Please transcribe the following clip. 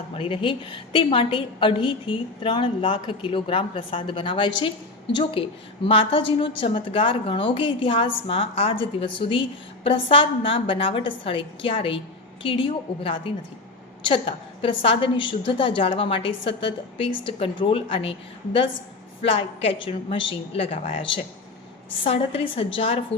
મળી રહે તે માટે 2.5થી 3 લાખ કિલોગ્રામ પ્રસાદ બનાવાય છે. જો કે માતાજીનો ચમત્કાર ગણો કે ઇતિહાસમાં આજ દિવસ સુધી પ્રસાદના બનાવટ સ્થળે ક્યારેય કીડીઓ ઉભરાતી નથી. છતાં પ્રસાદની શુદ્ધતા જાળવવા માટે સતત પેસ્ટ કંટ્રોલ અને 10 fly catcher machine લગાવાયા છે. 37,000 ફૂટ.